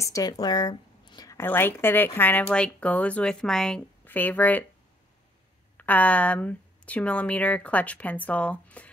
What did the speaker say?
Staedtler. I like that it kind of like goes with my favorite 2mm clutch pencil.